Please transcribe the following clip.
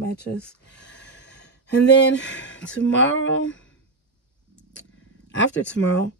Matches. And then tomorrow, after tomorrow,